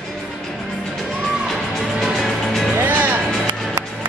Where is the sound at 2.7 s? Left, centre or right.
Right.